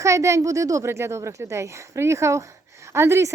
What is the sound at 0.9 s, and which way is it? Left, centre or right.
Speech, right.